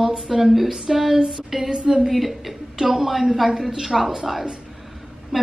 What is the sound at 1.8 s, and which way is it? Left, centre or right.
Speech, right.